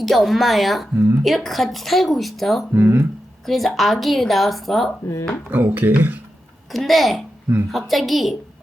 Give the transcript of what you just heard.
이게 엄마야. 이렇게 같이 살고 있어. 그래서 아기 나왔어. 오케이. 근데 갑자기.